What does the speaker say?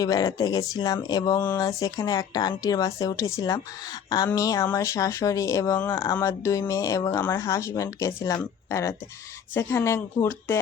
বেড়াতে গেছিলাম এবং সেখানে একটা আন্টির বাসে উঠেছিলাম। আমি, আমার শাশুড়ি এবং আমার দুই মেয়ে এবং আমার হাজব্যান্ড গেছিলাম বেড়াতে। সেখানে ঘুরতে।